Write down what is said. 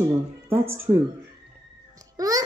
That's true.